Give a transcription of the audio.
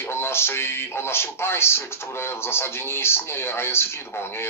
O naszym państwie, które w zasadzie nie istnieje, a jest firmą, nie?